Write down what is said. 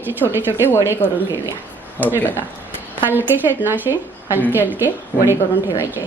छोटे छोटे वडे करून घेऊया. हे बघा, हलकेसे आहेत ना, असे हलके हलके वडे करून ठेवायचे.